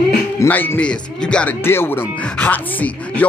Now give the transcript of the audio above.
Nightmares, you gotta deal with them. Hot seat, yo.